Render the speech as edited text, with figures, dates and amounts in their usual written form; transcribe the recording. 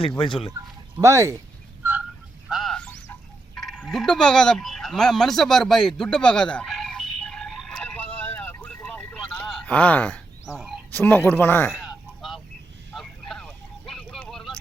போய் சொல்லு. பாய், துட்டு பார்க்காத, மனுஷ பாரு பாய், துட்டு பார்க்காத. ஆ, சும்மா கொடுப்பானா?